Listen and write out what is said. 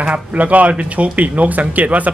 นะครับแล้วก็เป็นโช้คปีกนกสังเกตว่าส